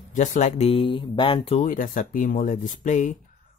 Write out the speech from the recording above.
Just like the Band 2, it has a PMOLED display.